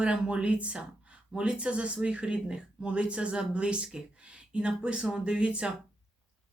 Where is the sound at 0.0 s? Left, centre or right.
Right.